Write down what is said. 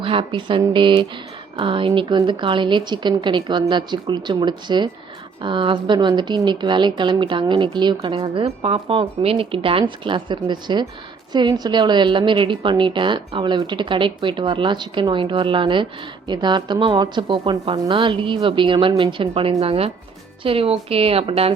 Happy Sunday. இன்றைக்கி வந்து காலையிலே சிக்கன் கடைக்கு வந்தாச்சு. குளித்து முடிச்சு ஹஸ்பண்ட் வந்துட்டு இன்றைக்கி வேலைக்கு கிளம்பிட்டாங்க. இன்றைக்கி லீவ் கிடையாது. பாப்பாவுக்குமே இன்றைக்கி டான்ஸ் கிளாஸ் இருந்துச்சு. சரின்னு சொல்லி அவளை எல்லாமே ரெடி பண்ணிட்டேன். அவளை விட்டுட்டு கடைக்கு போயிட்டு வரலாம், சிக்கன் வாங்கிட்டு வரலான்னு. யதார்த்தமாக வாட்ஸ்அப் ஓப்பன் பண்ணால் லீவ் அப்படிங்கிற மாதிரி மென்ஷன் பண்ணியிருந்தாங்க. சரி ஓகே, அப்போ டான்ஸ்.